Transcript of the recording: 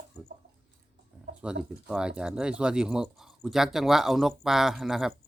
ฝึก ส่วนที่เป็นต่ออาจารย์เอ้ยส่วนที่หัวจักจังหวะเอานกปลานะครับ